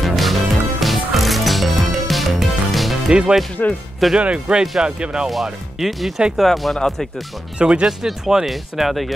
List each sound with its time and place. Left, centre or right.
0.0 s music: centre
3.1 s speech: centre
3.6 s speech: left
4.2 s speech: right
5.3 s speech: centre
7.5 s speech: centre